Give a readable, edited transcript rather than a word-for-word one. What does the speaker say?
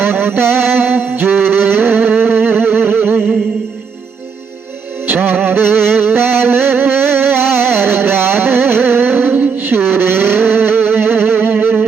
মনটা জুড়ে, ছন্দে তালে আর গানে সুরে।